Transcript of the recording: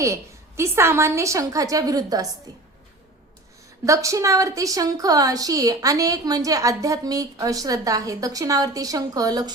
ती सामान्य शंखाच्या विरुद्ध असते. दक्षिणावर्ती शंख अशी अनेक म्हणजे आध्यात्मिक श्रद्धा आहे. दक्षिणावर्ती शंख.